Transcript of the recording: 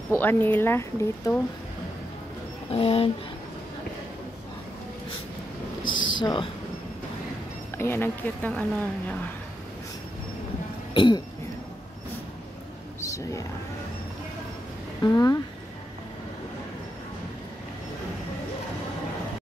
Upuan nila dito. Ayan. So, ayan ang cute ng ano niya. So, yeah.